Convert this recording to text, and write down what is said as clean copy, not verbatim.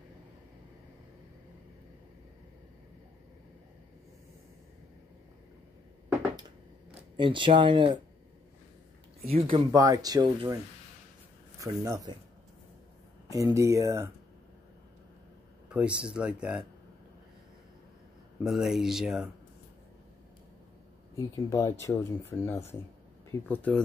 In China, you can buy children for nothing. India, places like that. Malaysia. You can buy children for nothing. People throw